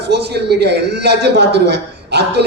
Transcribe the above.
Social media எல்லாத்தையும் பார்த்துருவேன். அத்தனை.